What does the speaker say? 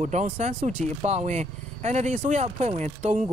ဒေါ်ဆန်းစုကြည်အပါအဝင် NLD အစိုးရအဖွဲ့ဝင်3ဦး။